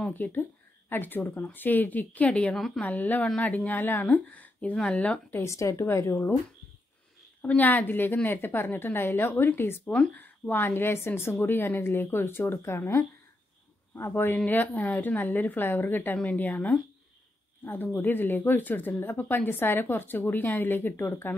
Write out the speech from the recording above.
നോക്കിയിട്ട് അടിച്ചു കൊടുക്കണം. ശരിക്കും അടിയണം, നല്ലവണ്ണം അടിഞ്ഞാലാണ് ഇത് നല്ല ടേസ്റ്റായിട്ട് വരുള്ളൂ. അപ്പോൾ ഞാൻ ഇതിലേക്ക് നേരത്തെ പറഞ്ഞിട്ടുണ്ടായില്ല, 1 ടീസ്പൂൺ വാനില എസൻസും കൂടി ഞാൻ ഇതിലേക്ക് ഒഴിച്ചു കൊടുക്കുകയാണ്. അപ്പോൾ ഇതിന്റെ ഒരു നല്ലൊരു ഫ്ലേവർ കിട്ടാൻ വേണ്ടിയാണ് അതും കൂടി ഇതിലേക്ക് ഒഴിച്ചു കൊടുത്തിട്ടുണ്ട്. അപ്പോൾ പഞ്ചസാര കുറച്ചുകൂടി ഞാൻ ഇതിലേക്ക് ഇട്ട് കൊടുക്കുകയാണ്.